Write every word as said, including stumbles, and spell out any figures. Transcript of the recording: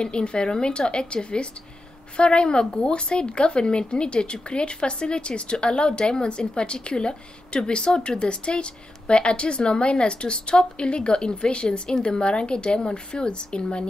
And environmental activist Farai Maguwu said government needed to create facilities to allow diamonds in particular to be sold to the state by artisanal miners to stop illegal invasions in the Marange diamond fields in Manicaland.